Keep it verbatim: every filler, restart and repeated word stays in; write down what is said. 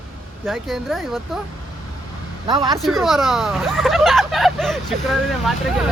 ಯಾಕೆ ಅಂದ್ರೆ ಇವತ್ತು ನಾವು ಆರ್ ಶುಕ್ರವಾರ. ಶುಕ್ರವಾರ ಮಾತ್ರ.